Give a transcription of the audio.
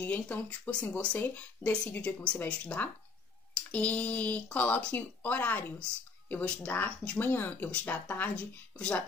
Então, tipo assim, você decide o dia que você vai estudar e coloque horários. Eu vou estudar de manhã, eu vou estudar à tarde, eu vou estudar.